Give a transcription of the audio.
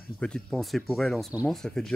Une petite pensée pour elle en ce moment, ça fait déjà